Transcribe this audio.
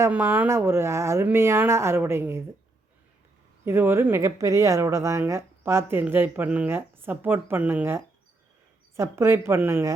ஒரு அருமையான அறுவடைங்க இது. இது ஒரு மிகப்பெரிய அறுவடை தாங்க. பார்த்து என்ஜாய் பண்ணுங்கள், சப்போர்ட் பண்ணுங்கள், சப்ஸ்கிரைப் பண்ணுங்கள்.